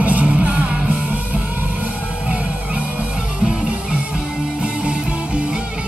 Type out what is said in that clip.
She's mine.